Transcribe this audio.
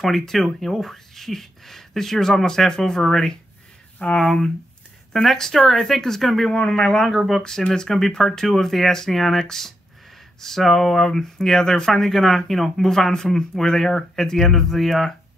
22. Oh, sheesh. This year's almost half over already. The next story, I think, is going to be one of my longer books, and it's going to be part 2 of the Astyanax. So, yeah, they're finally going to, you know, move on from where they are at the end of the